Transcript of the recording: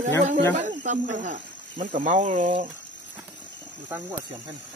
Nhăng, nhăng. ꞌMắn ꞌcọ ꞌmáu lo. Tăng ꞌquá siểm hên.